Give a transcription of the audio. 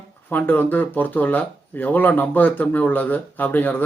Fund வந்து பொறுத்தவரை எவ்வளோ நம்பகத்தன்மை உள்ளது அப்படிங்கிறத.